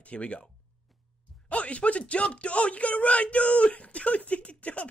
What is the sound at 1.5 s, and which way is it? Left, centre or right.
Speech, left.